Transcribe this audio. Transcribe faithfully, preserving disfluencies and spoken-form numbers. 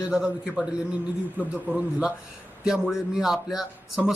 दादा विखे पाटील यांनी निधी उपलब्ध करून दिला. त्यामुळे मी आपल्या समस्त.